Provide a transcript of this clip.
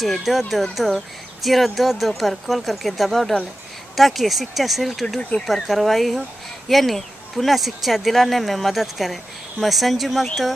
6222022 पर कॉल करके दबाव डालें ताकि शिक्षा श्री टुडू के ऊपर कार्रवाई हो, यानी पुनः शिक्षा दिलाने में मदद करें। मैं संजू महतो।